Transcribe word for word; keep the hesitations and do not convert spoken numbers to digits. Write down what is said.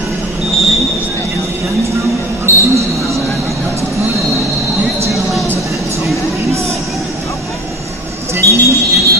Illinois, and Leandro Araujo of North Dakota. Both gentlemen to mat two, please. Denny and